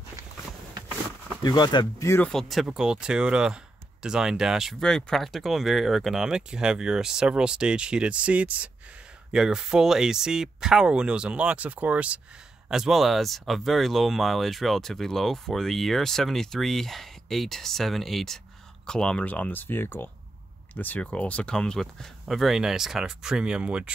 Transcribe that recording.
You've got that beautiful typical Toyota design dash, very practical and very ergonomic. You have your several stage heated seats. You have your full AC, power windows and locks, of course, as well as a very low mileage, relatively low for the year, 73,878 kilometers on this vehicle. This vehicle also comes with a very nice kind of premium wood